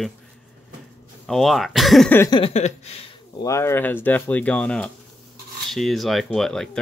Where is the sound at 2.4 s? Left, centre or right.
Left.